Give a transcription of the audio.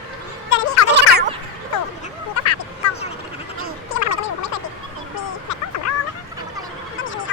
เจอในที่เอาเจอในกระเป๋าถูกมีก็ฝาปิดกล้องที่เอามาทำไมก็ไม่รู้เพราะไม่เคยปิดมีแบตกล้องสำรองนะคะก็มีอันนี้